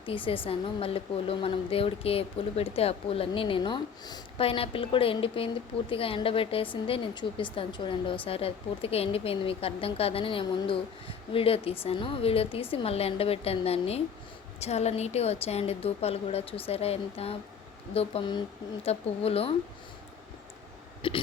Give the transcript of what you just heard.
తీసేసాను. మల్లెపూలు మనం దేవుడికి ఏ పూలు పెడితే ఆ పూలన్నీ నేను, పైనాపిల్ కూడా ఎండిపోయింది, పూర్తిగా ఎండబెట్టేసిందే నేను చూపిస్తాను చూడండి ఒకసారి. అది పూర్తిగా ఎండిపోయింది, మీకు అర్థం కాదని నేను ముందు వీడియో తీసాను. వీడియో తీసి మళ్ళీ ఎండబెట్టాను దాన్ని. చాలా నీట్గా వచ్చాయండి ధూపాలు కూడా. చూసారా ఎంత ధూపం, ఎంత పువ్వులు.